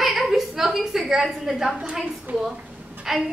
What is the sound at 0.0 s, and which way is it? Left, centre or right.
A woman's voice, centre.